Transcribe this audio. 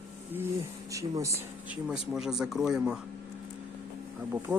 І чимось, може, закроємо або.